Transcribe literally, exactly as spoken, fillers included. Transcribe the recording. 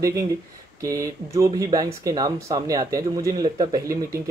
देखेंगे कि जो भी बैंक्स के नाम सामने आते हैं, जो मुझे नहीं लगता पहली मीटिंग के।